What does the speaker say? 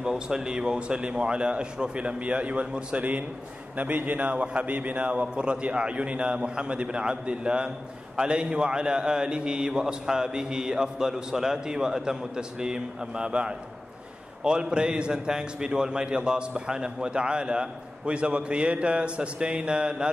وأصلي وأسلم على أشرف الأنبياء والمرسلين نبينا وحبيبنا وقرة أعيننا محمد بن عبد الله عليه وعلى آله وأصحابه أفضل الصلاة وأتم التسليم. أما بعد. All praise and thanks be to Almighty Allah subhanahu wa ta'ala, who is our creator, sustainer,